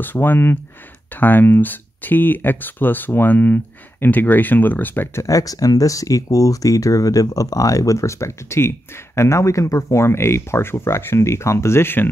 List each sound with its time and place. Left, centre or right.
0.0 s speech: left
5.2 s speech: left